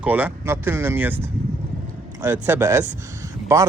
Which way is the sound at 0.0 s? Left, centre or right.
Centre.